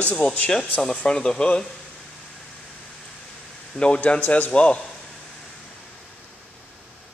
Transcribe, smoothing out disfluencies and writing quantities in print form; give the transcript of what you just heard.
Visible chips on the front of the hood. No dents as well.